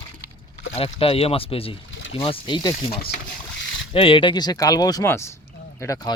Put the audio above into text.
আর একটা ইয়ে মাছ পেয়েছি। কি মাছ এইটা? কি মাছ এই? এটা কি সে কালবাউস মাছ? এটা খাওয়া।